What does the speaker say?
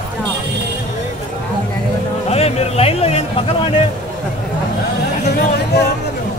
అదే మీరు లైన్లో ఏంటి పక్కన వాడి.